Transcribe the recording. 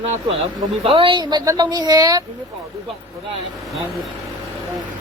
หน้าสวยครับเรามีบัตร เฮ้ยมันต้องมีเหตุ ไม่ขอดูบัตรเขาได้นะ